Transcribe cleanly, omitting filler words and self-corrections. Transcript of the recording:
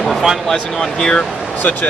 We're finalizing on here, such